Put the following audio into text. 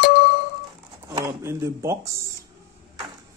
In the box.